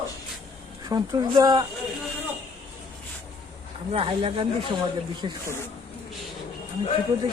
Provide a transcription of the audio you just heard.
সন্তোষদা আমরা হাইলাকান্দি সমাজে বিশেষ করে আমি ছোট থেকে।